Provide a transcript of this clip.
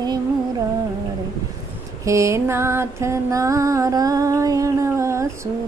मुरारे, हे नाथ नारायण वासुदेव।